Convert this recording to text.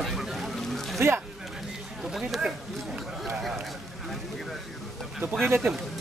Sia. Topukile tem. Topukile tem.